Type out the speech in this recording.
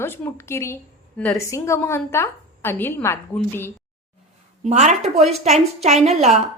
Manoj Mutkiri, Narsing Mahanta, Anil Matgundi. Maharashtra police times चॅनलला.